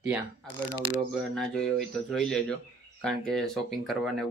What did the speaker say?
ત્યાં. આગળનો વ્લોગ ના જોયો હોય તો જોઈ લેજો, કારણ કે શોપિંગ કરવાને.